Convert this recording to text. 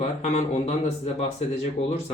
Var. Hemen ondan da size bahsedecek olursam.